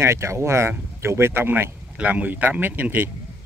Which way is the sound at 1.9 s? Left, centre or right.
Centre.